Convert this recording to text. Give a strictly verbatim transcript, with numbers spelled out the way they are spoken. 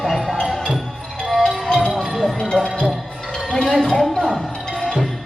ใจตาม เพื่อไม่ลง เป็นไงคมอ่ะ